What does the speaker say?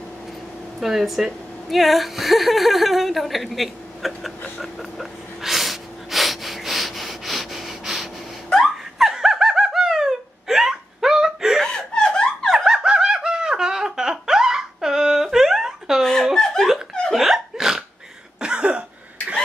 Really, that's it? Yeah. Don't hurt me. Oh.